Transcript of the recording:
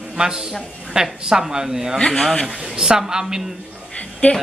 Mas Sam kali ini ya, gimana? Sam Amin.